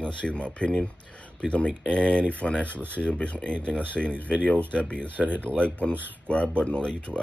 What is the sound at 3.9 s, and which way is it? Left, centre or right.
Speech, left.